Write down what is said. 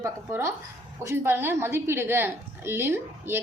பார்க்க போகிறோம். கொஷின் பாருங்கள். மதிப்பீடுக. லிம்.